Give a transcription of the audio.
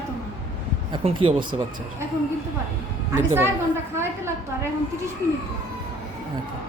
এখন কি অবস্থা বাচ্চার? এখন গিলতে পারে। আগে 4 ঘন্টা খাওয়াইতে লাগতো, আর এখন 30 মিনিট লাগে। আচ্ছা।